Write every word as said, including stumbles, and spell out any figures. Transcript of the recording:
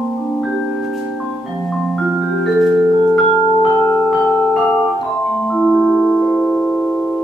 (no speech)